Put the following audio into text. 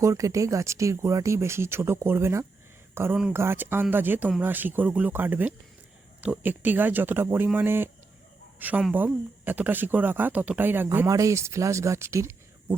শিকড় কেটে গাছটির গোড়াটি বেশি ছোট করবে না, কারণ গাছ আন্দাজে তোমরা শিকড়গুলো কাটবে। তো একটি গাছ যতটা পরিমাণে সম্ভব এতটা শিকড় রাখা ততটাই রাখবে। আমার এই স্প্ল্যাশ গাছটির।